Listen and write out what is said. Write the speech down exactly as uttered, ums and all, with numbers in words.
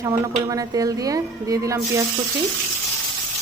সামান্য পরিমাণে তেল দিয়ে দিয়ে দিলাম পেঁয়াজ কুচি।